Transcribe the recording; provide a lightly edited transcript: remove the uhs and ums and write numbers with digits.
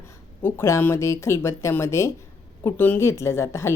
उखळामध्ये, खलबत्त्यामध्ये कुटून घेतलं जातं.